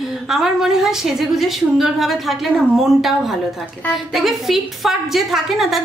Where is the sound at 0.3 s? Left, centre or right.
Centre.